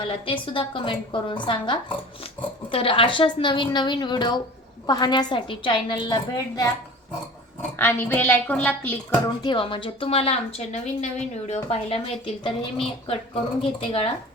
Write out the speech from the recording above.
मला ते सुद्धा कमेंट करून सांगा. तर अशाच नवीन नवीन व्हिडिओ पाहण्यासाठी चॅनलला भेट द्या आणि बेल आयकॉनला क्लिक करून ठेवा, म्हणजे तुम्हाला आमचे नवीन नवीन व्हिडिओ पाहायला मिळतील. तर हे मी कट करून घेते गळा.